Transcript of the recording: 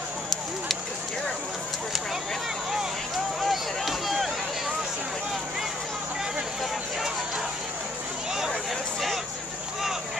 Because Garrett was the first round draft pick by the Yankees, and he said I like the Cubs, so he went to Southern California. Oh, USC?